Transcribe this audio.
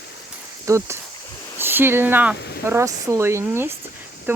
Тут щільна рослинність.